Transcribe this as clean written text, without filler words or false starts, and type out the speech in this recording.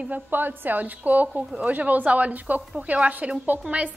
Pode ser óleo de coco. Hoje eu vou usar o óleo de coco porque eu acho ele um pouco mais